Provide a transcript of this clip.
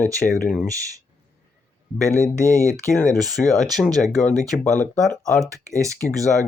Çevrilmiş. Belediye yetkilileri suyu açınca göldeki balıklar artık eski güzel.